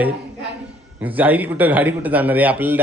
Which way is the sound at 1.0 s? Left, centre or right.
Centre.